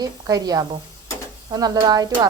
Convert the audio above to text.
കരിയാമ്പും അത് നല്ലതായിട്ട്.